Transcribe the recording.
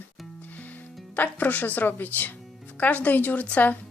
Tak proszę zrobić w każdej dziurce.